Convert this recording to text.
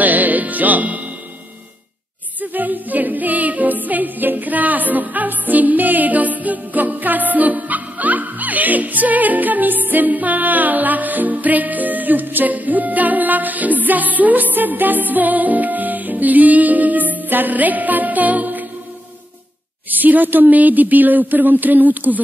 Leđa. Sve je lepo, sve je krasno, al si Medo stigo kasno. Ćerka mi se mala prekjuče udala za suseda svog, lisca repatog. Sirotom Medi bilo je u prvom trenutku.